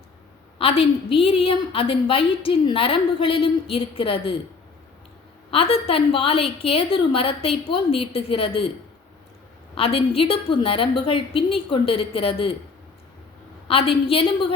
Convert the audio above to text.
அதன் வீரியம் அதன் வயிற்றின் நரம்புகளிலும் இருக்கிறது. அது தன் வாலை கேதுரு மரத்தைப் போல் நீட்டுகிறது. அதன் இடுப்பு நரம்புகள் பின்னிக் கொண்டிருக்கிறது. அதன் எலும்புகள்.